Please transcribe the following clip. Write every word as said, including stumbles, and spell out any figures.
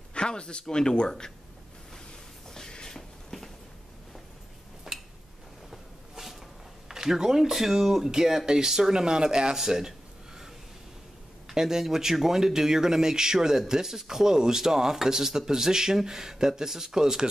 How is this going to work? You're going to get a certain amount of acid, and then what you're going to do, you're going to make sure that this is closed off. This is the position that this is closed, 'cause